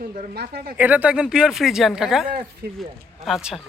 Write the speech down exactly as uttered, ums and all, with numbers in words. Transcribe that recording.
সুন্দর মাথাটা। এটা তো একদম পিওর ফ্রিজিয়ান কাকা। ফ্রিজিয়ান। আচ্ছা।